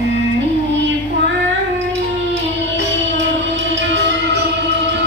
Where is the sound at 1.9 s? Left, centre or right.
Right.